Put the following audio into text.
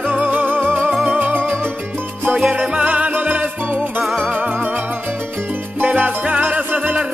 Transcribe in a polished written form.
Soy hermano de la espuma, de las garzas de la